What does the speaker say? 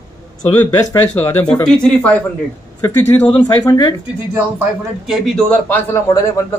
So best price लगा दें bottom. 53,500। 53,500। 53,500 KB 2005 वाला मॉडल है, 1।